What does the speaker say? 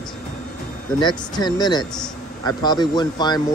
The next 10 minutes, I probably wouldn't find more.